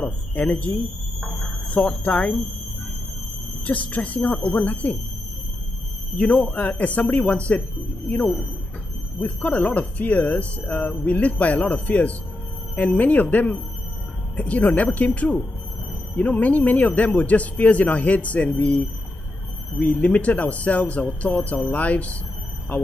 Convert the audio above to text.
Of energy, thought time, just stressing out over nothing. As somebody once said, we've got a lot of fears, we live by a lot of fears, and many of them, never came true. Many, many of them were just fears in our heads, and we limited ourselves, our thoughts, our lives, our